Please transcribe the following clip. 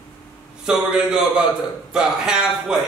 So we're going to go about halfway.